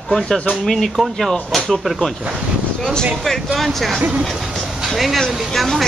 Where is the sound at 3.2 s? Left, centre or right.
Centre.